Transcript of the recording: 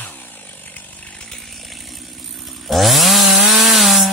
(no speech)